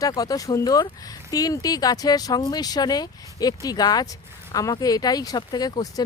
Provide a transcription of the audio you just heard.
কত সুন্দর, তিনটি গাছের সংমিশ্রণে একটি গাছ। আমাকে এটাই সব থেকে কোশ্চেন।